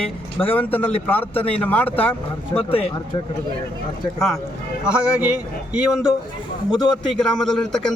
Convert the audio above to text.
ಭಗವಂತನಲ್ಲಿ ಪ್ರಾರ್ಥನೆಯನ್ನು ಮಾಡ್ತಾ ಮತ್ತು ಹಾಗಾಗಿ ಈ ಒಂದು ಮುದುವತ್ತಿ ಗ್ರಾಮದಲ್ಲಿರ್ತಕ್ಕಂಥ.